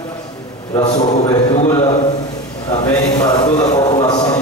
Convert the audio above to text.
Pela sua cobertura, também para toda a população.